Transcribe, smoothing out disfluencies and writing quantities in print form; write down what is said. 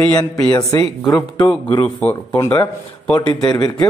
TNPSC Group 2, Group 4 போன்ற போட்டித் தேர்விற்கு.